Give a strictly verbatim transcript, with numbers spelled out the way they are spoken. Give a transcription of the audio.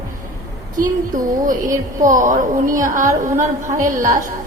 কিন্তু এরপর উনি আর ওনার ভাইয়ের লাশ।